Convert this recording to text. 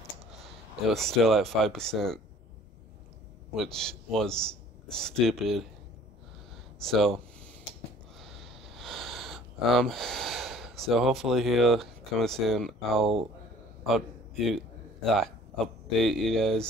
It was still at 5%, which was stupid. So hopefully he'll come soon. I'll update you guys.